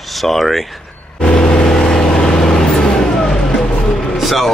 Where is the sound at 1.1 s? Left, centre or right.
Left.